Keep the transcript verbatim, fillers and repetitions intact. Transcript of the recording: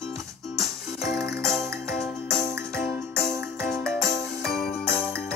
(no speech)